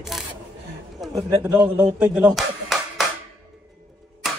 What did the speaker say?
មើលតំណងគីឡូទិញគីឡូ។